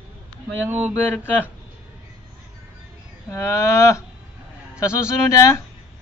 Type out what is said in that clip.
Mayang over ka. Ah, sa susunod ah.